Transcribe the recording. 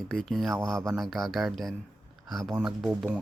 Video niya ako habang nagga-garden, habang nagbubung.